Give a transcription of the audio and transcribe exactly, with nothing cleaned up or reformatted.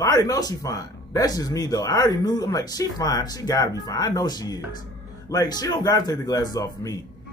I already know she fine. That's just me though. I already knew. I'm like, she fine. She gotta be fine. I know she is. Like, she don't gotta take the glasses off of me.